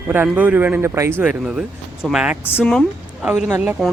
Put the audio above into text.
ഒരു 50 രൂപയാണ് ഇതിന്റെ പ്രൈസ് വരുന്നത്. സോ മാക്സിമം അവർ നല്ല